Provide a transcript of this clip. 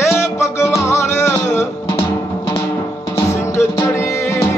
भगवान सिंह चढ़ी।